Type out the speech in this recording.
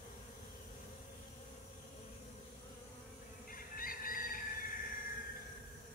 (no speech)